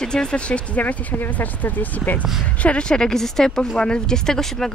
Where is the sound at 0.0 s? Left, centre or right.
Centre.